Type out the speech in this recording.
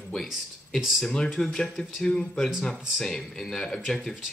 Waste. It's similar to Objective 2, but it's not the same, in that Objective